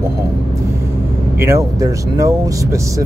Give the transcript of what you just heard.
Home. You know, there's no specific